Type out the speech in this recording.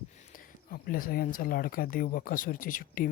आपल्या सगळ्यांचा लाडका देव बकासूरची चिठ्ठी.